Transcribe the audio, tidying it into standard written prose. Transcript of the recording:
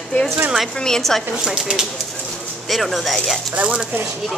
David's going live for me until I finish my food. They don't know that yet, but I want to finish eating.